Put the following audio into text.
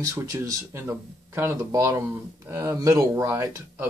Which is in the kind of the bottom middle right of